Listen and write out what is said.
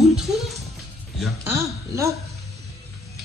Où le trou là? Là. Ah, là.